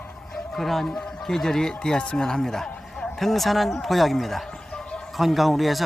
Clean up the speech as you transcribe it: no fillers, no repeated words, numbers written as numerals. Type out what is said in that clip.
그러한 계절이 되었으면 합니다. 등산은 보약입니다. 건강을 위해서.